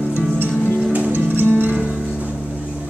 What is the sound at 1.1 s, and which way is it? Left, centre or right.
Music, right.